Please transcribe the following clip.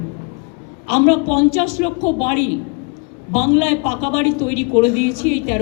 আমরা 50 লক্ষ বাড়ি বাংলায় পাকা বাড়ি তৈরি করে দিয়েছি এই 13।